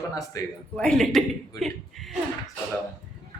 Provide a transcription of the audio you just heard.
पण असतंय का? वायलेट. गुड, चला मग.